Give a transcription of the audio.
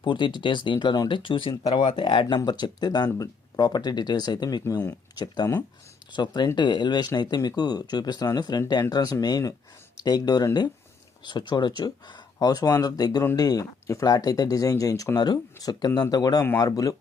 పూర్తి డీటెయిల్స్ దీంట్లోనే ఉంటాయి. చూసిన తర్వాత యాడ్ నెంబర్ చెప్తే దాని ప్రాపర్టీ డీటెయిల్స్ అయితే మీకు మేము చెప్తాము. So front elevation అయితే మీకు చూపిస్తున్నాను. Front entrance main teak door అండి. సో చూడొచ్చు, హౌస్ ఓనర్ దగ్గరుండి ఈ ఫ్లాట్ అయితే డిజైన్ చేయించుకున్నారు. సో కిందంతా కూడా మార్బుల్.